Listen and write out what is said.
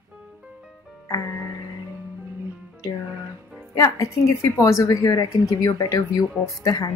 And yeah, I think if we pause over here, I can give you a better view of the hand.